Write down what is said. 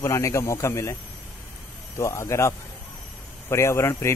बनाने का मौका मिले। तो अगर आप पर्यावरण प्रेमी।